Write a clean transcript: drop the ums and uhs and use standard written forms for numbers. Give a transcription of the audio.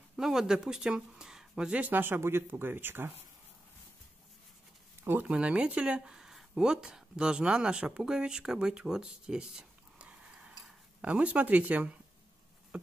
Ну вот, допустим, вот здесь наша будет пуговичка. Вот мы наметили. Вот должна наша пуговичка быть вот здесь. А мы, смотрите,